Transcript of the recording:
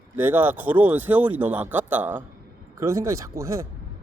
내가 걸어온 세월이 너무 아깝다. 그런 생각이 자꾸 해.